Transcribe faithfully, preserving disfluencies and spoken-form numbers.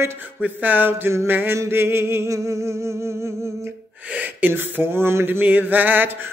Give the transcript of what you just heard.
Without demanding, informed me that.